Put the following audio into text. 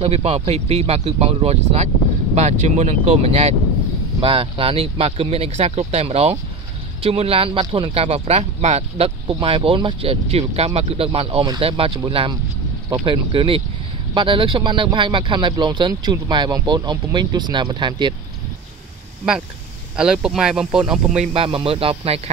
2022បាទគឺបង់រាល់ជាស្រេចបាទជាមួយនឹងគោម៉ាញ៉ែតបាទឡាននេះបាទគឺមានឯកសារគ្រប់តែម្ដងជាមួយឡានបាទធននឹងការប្រើប្រាស់បាទដឹកពុកម៉ែបងប្អូនបាទជីវកម្មបាទគឺដឹកបានល្អមែនតើបាទជាមួយឡានប្រភេទមួយគ្រឿងនេះបាទឥឡូវខ្ញុំបាននៅបង្ហាញបាទខាងណៃប្រឡងសិនជូនពុកម៉ែបងប្អូនអំពមីងទស្សនាបន្ថែមទៀតបាទឥឡូវពុកម៉ែបងប្អូនអំពមីងបាទមកមើលដល់ផ្នែក។